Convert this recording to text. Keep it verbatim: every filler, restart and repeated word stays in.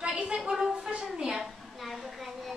Don't you think we'll all fit in there? No, because